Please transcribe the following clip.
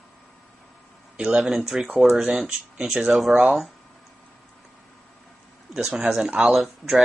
11 3/4 inches overall. This one has an olive drag.